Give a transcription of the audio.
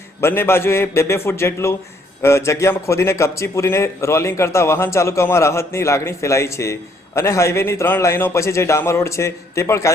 બંને બાજુએ 2-2 ફૂટ જેટલું જગ્યામાં ખોદીને કપચી પૂરીને રોલિંગ કરતા વાહન ચાલકોમાં રાહતની લાગણી ફેલાઈ છે અને હાઈવેની ત્રણ લાઈનો પછી જે ડામર રોડ છે તે પણ.